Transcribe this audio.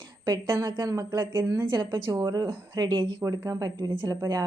പെട്ടെന്നൊക്കെ മക്കളൊക്കെ എന്നും ചിലപ്പോൾ ചോറ് റെഡിയാക്കി കൊടുക്കാൻ പറ്റില്ല. ചിലപ്പോൾ.